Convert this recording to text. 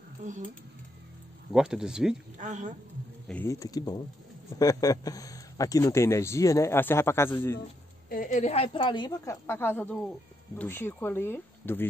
Uhum. Gosta dos vídeos? Aham. Eita, que bom. Aqui não tem energia, né? Ah, você vai pra casa de... Ele vai pra ali, pra casa do Chico ali. Do